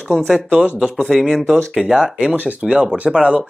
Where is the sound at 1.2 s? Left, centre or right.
Centre.